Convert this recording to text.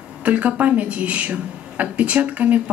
Только память еще отпечатками.